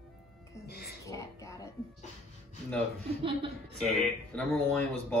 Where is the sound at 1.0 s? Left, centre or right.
Centre.